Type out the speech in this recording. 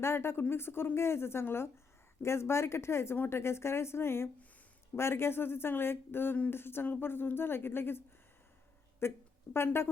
डाळ टाकून मिक्स करून घ्यायचं चांगलं. गॅस बारीक ठेवायचं, मोठा गॅस करायचं नाही. बारीक गॅसवरती चांगलं 1-2 मिनिटं चांगलं परतून झालं की लगेच ते पाणी टाकून.